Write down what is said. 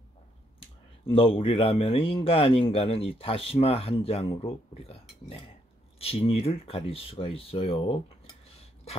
너구리 라면인가 아닌가는 이 다시마 한 장으로 우리가 진위를 가릴 수가 있어요.